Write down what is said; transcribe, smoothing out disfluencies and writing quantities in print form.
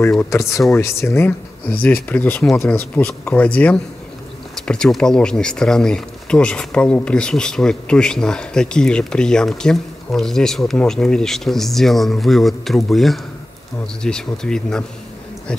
Его торцевой стены. Здесь предусмотрен спуск к воде с противоположной стороны. Тоже в полу присутствуют точно такие же приямки. Вот здесь вот можно видеть, что сделан вывод трубы. Вот здесь вот видно.